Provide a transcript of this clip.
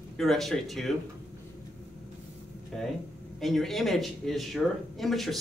Your X-ray tube, okay? And your image is your image.